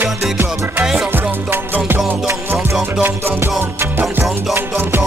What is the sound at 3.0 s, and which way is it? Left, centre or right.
Music, right.